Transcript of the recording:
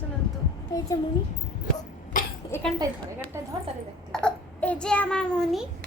এই যে মণি। এখানটায় ধর, এখানটায় ধর, তাহলে দেখতে পাবি। এই যে আমার মণি।